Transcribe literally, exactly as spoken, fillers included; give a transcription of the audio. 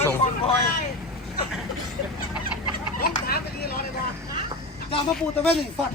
ส่ง ผมถามไปดีรอเลยว่า จะมาปูตะเวนนี่ฟาด